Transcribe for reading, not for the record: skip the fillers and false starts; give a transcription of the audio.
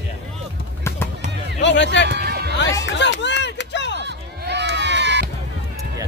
Oh, right there. Nice. Good job, Blair. Good job. Yeah.